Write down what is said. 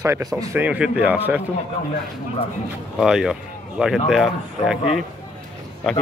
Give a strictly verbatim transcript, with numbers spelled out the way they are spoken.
Aí, pessoal, sem o G T A, certo? Aí, ó. Lá G T A é aqui. Aqui.